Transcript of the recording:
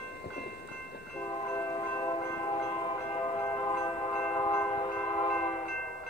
(no speech)